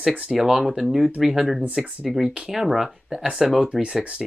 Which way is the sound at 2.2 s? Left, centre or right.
Centre.